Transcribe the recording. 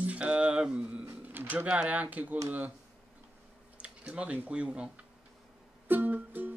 Giocare anche col il modo in cui uno.